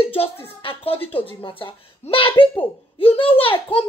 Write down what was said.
Justice according to the matter. My people, you know why I come.